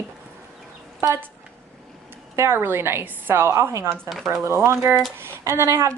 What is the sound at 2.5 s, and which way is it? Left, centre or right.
Speech, right.